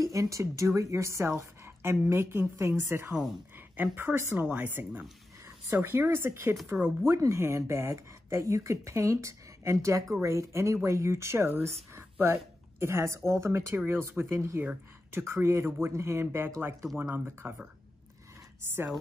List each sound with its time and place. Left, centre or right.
0.0 s a woman's voice: right